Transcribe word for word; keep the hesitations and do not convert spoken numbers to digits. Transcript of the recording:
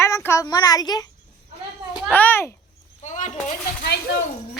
મને ખ- મને આલજે. ઓય. પૌવા ઢોળીને તો ખાઈ દઉં.